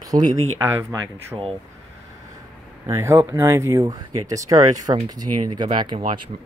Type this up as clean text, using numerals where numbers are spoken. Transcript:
Completely out of my control. And I hope none of you get discouraged from continuing to go back and watch